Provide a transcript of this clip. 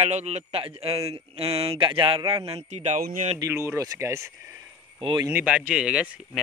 Kalau letak gak jarang nanti daunnya dilurus guys. Oh, ini baja ya guys.